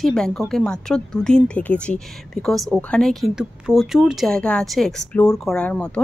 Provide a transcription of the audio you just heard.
ব্যাংককে মাত্র দুদিন থেকেছি, because ওখানে কিন্তু প্রচুর জায়গা আছে এক্সপ্লোর করার মতন।